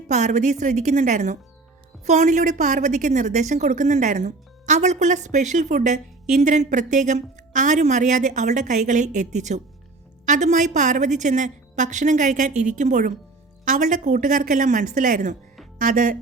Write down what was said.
പാർവതി ശ്രദ്ധിക്കുന്നുണ്ടായിരുന്നു. ഫോണിലൂടെ പാർവതിക്ക് നിർദ്ദേശം കൊടുക്കുന്നുണ്ടായിരുന്നു. അവൾക്കുള്ള special food Indran പ്രത്യേകം ആരും അറിയാതെ അവളുടെ കൈകളിൽ എത്തിച്ചു. അതുമായി പാർവതി ചെന്ന് ഭക്ഷണം കഴിക്കാൻ ഇരിക്കുമ്പോഴും അവളുടെ കൂട്ടുകാർക്കെല്ലാം മനസ്സിലായിരുന്നു അത്.